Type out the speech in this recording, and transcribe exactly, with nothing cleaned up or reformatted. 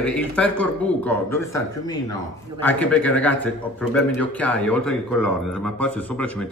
Il Fercor buco, dove sta il piumino? Anche perché, ragazzi, ho problemi di occhiaie, oltre che con l'ornice, ma poi se sopra ci metto